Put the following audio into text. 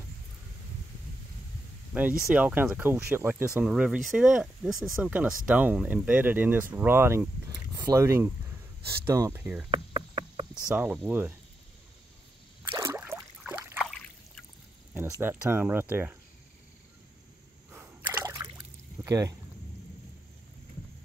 Man, you see all kinds of cool shit like this on the river. You see that? This is some kind of stone embedded in this rotting, floating stump here. It's solid wood. And it's that time right there. Okay.